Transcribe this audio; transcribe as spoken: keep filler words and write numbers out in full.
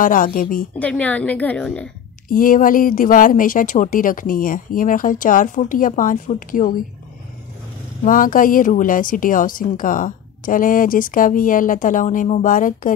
आगे भी। दरमियान में घर होना है। ये वाली दीवार हमेशा छोटी रखनी है। ये मेरा ख्याल चार फुट या पाँच फुट की होगी। वहाँ का ये रूल है सिटी हाउसिंग का। चले, जिसका भी है, अल्लाह ताला उन्हें मुबारक करे।